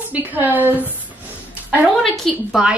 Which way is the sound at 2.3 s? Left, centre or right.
Centre.